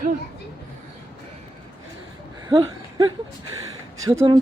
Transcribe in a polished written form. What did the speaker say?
Şatonun.